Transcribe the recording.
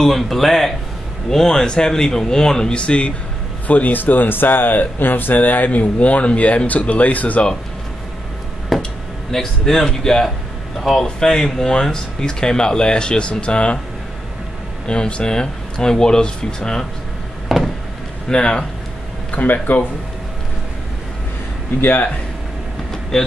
And black ones, haven't even worn them. You see, footing still inside, you know what I'm saying? I haven't even worn them yet. I haven't took the laces off. Next to them, you got the Hall of Fame ones. These came out last year sometime. You know what I'm saying? Only wore those a few times. Now, come back over. You got Air